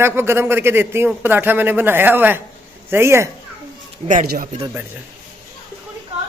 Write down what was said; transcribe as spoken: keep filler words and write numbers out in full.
आपको गर्म करके देती हूँ, पराठा मैंने बनाया हुआ है, सही है। बैठ जाओ आप इधर बैठ जाओ।